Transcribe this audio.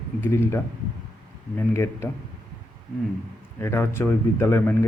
গ্রিলটা, main গেটটা। এটা হচ্ছে ওই বিদ্যালয়ের মেন গেট।